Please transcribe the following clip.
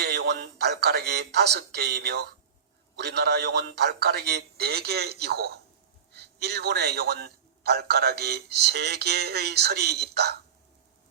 용은 발가락이 5개이며 우리나라 용은 발가락이 4개이고 일본의 용은 발가락이 3개의 설이 있다.